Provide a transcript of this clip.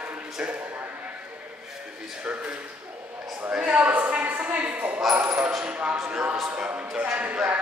Sit. If he's crooked, I slide. You know, it's kind of, sometimes it's a A lot of touching. He was nervous about me touching him.